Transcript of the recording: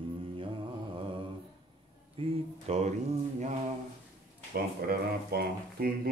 Vitorinha. Pam, parará, pam, tum,